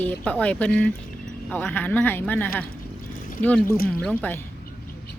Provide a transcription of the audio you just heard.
ป้าอ้อยเพิ่นเอาอาหารมาให้มันนะคะ โยนบึมลงไป